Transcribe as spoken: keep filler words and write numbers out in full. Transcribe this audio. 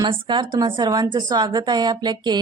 नमस्कार, तुम्हा सर्वांचं स्वागत आहे आपल्या के.